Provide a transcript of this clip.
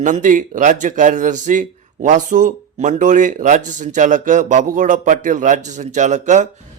ನಂದಿ ರಾಜ್ಯ ಕಾರ್ಯದರ್ಶಿ, ವಾಸು ಮಂಡೋಳಿ ರಾಜ್ಯ ಸಂಚಾಲಕ, ಬಾಬುಗೌಡ ಪಾಟೀಲ್ ರಾಜ್ಯ ಸಂಚಾಲಕ.